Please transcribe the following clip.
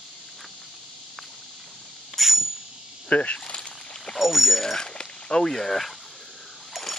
Fish. Oh yeah. Oh yeah.